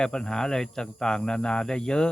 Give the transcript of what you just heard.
ปัญหาอะไรต่างๆ นานาได้เยอะ